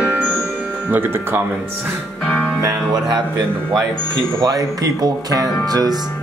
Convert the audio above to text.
Look at the comments. Man, what happened? Why people can't just